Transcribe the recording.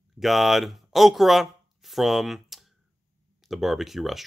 God okra from the barbecue restaurant.